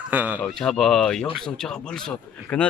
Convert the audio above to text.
او چا به یو څه، چا بل څه که نه.